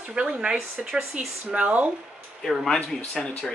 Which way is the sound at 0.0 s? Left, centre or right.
Centre.